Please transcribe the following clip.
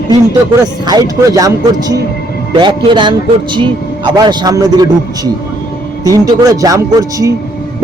তিনটে করে সাইড করে জাম্প করছি, ব্যাকে রান করছি, আবার সামনের দিকে ঢুকছি। তিনটে করে জাম্প করছি।